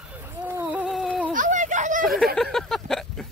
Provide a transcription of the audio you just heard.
Oh my God!